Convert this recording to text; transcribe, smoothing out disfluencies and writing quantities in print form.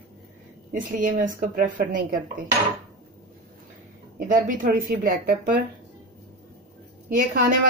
इसलिए मैं उसको प्रेफर नहीं करती। इधर भी थोड़ी सी ब्लैक पेपर। ये खाने वाले।